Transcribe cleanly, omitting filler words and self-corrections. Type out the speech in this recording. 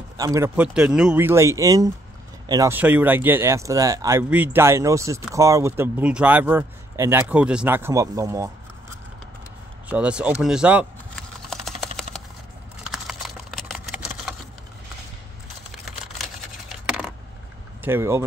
I'm going to put the new relay in, and I'll show you what I get after that. I re-diagnosed the car with the BlueDriver, and that code does not come up no more. So let's open this up. Okay, we open